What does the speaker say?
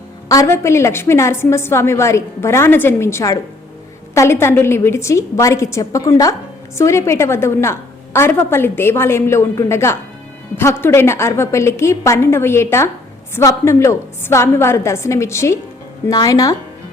అర్వపల్లి లక్ష్మీ నరసింహస్వామి వారి వరాన జన్మించాడు. తల్లిదండ్రుల్ని విడిచి వారికి చెప్పకుండా సూర్యాపేట వద్ద ఉన్న అర్వపల్లి దేవాలయంలో ఉంటుండగా భక్తుడైన అర్వపల్లికి 12వ ఏట స్వప్నంలో స్వామివారు దర్శనమిచ్చి, నాయనా,